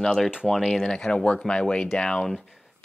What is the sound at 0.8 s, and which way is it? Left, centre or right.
Speech, centre.